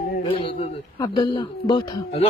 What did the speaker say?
عبد الله بوتها.